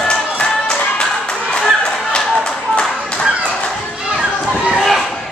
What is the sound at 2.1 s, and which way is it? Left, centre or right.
Clapping, centre.